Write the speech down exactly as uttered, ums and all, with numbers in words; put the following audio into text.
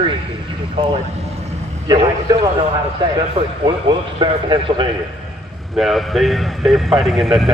Beach. We call it. Yeah, well, I still don't know how to say it. That's like Wil- Wilkes-Barre, Pennsylvania. Now, they, they're fighting in that.